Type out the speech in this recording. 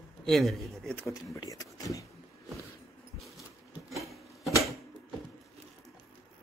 ಏನಿಲ್ಲ ಏನಿಲ್ಲ, ಎತ್ಕೋತೀನಿ ಬಿಡಿ, ಎತ್ಕೋತೀನಿ.